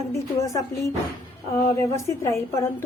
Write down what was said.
अगदी तुळस आपली व्यवस्थित राहील, परंतु.